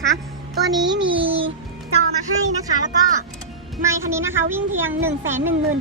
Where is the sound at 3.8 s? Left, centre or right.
Centre.